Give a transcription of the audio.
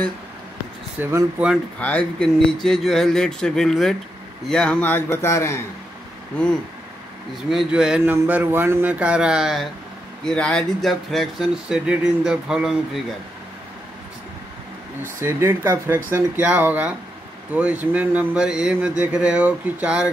7.5 के नीचे जो है लेट से वेलवेट, यह हम आज बता रहे हैं। इसमें जो है नंबर 1 में कह रहा है कि write the fraction shaded in the following figure. Shaded का फ्रैक्शन क्या होगा, तो इसमें नंबर ए में देख रहे हो कि 4।